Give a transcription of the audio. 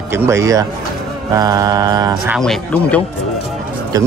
Chuẩn bị hạ nguyệt đúng không chú? Chuẩn.